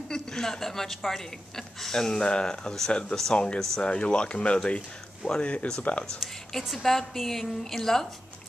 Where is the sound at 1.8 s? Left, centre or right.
Centre; by 6.0 s left.